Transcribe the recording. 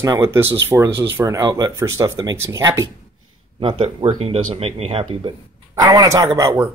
Not what this is for. This is for an outlet for stuff that makes me happy. Not that working doesn't make me happy, but I don't want to talk about work.